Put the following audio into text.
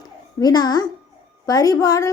வினா: பரிபாடல்.